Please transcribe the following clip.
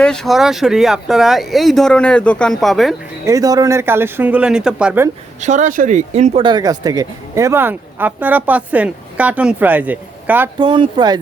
সরাসরি আপনারা এই ধরনের দোকান পাবেন, এই ধরনের কালেকশনগুলো নিতে পারবেন সরাসরি ইম্পোর্টারের কাছ থেকে, এবং আপনারা পাচ্ছেন কার্টুন প্রাইজে। Cartoon prize.